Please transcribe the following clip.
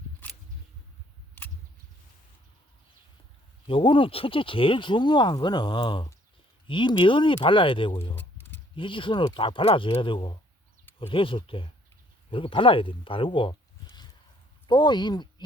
요거는 첫째 제일 중요한 거는 이 면이 발라야 되고요. 일직선으로 딱 발라줘야 되고, 됐을 때 이렇게 발라야 됩니다. 바르고 또 이